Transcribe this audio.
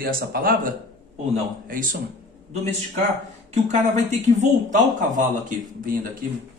Essa palavra ou não? É isso mesmo. Domesticar, que o cara vai ter que voltar o cavalo aqui. Vem daqui.